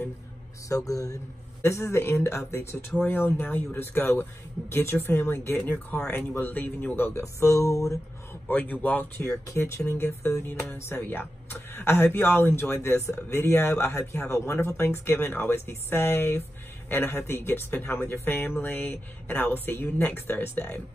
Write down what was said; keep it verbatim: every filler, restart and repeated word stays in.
So good. This is the end of the tutorial. Now you will just go get your family, get in your car, and you will leave and you will go get food, or you walk to your kitchen and get food, you know. So yeah. I hope you all enjoyed this video. I hope you have a wonderful Thanksgiving. Always be safe. And I hope that you get to spend time with your family. And I will see you next Thursday.